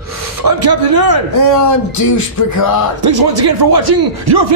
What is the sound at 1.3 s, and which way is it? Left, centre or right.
Speech, left.